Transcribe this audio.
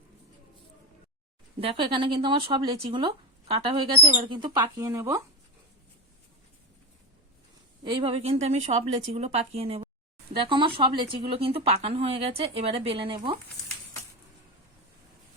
দেখো এখানে কিন্তু আমার সব লেচিগুলো কাটা হয়ে গেছে। এবার কিন্তু পাকিয়ে নেব। এইভাবে কিন্তু আমি সব লেচিগুলো পাকিয়ে নেব। দেখো আমার সব লেচিগুলো কিন্তু পাকানো হয়ে গেছে। এবারে বেলে নেব।